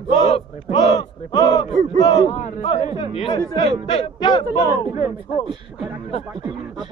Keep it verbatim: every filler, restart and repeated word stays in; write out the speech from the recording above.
Oh, oh, oh, oh. Diecisiete, tiempo.